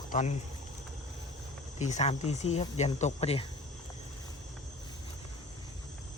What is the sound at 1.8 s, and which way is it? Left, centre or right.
Speech, centre.